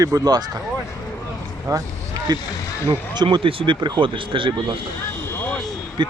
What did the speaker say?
Будь ласка. А? Ну, чому ти сюди приходиш, скажи, будь ласка. Під